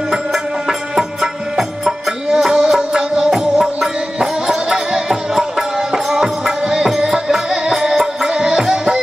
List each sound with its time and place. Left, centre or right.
0.1 s music: centre